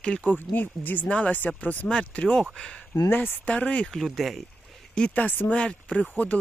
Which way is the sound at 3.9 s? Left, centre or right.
Centre.